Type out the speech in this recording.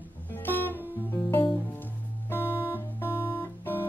(no speech)